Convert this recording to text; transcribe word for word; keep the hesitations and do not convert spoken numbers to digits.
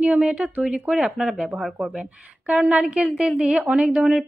নিয়মে এটা তৈরি করে আপনারা ব্যবহার করবেন, কারণ নারকেল তেল দিয়ে অনেক ধরনের।